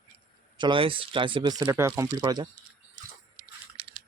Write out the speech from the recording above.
চলো guys, ট্রাইসেপের সেটআপটা complete করা যাক।